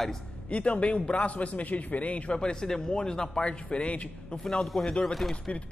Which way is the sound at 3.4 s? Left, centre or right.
Left.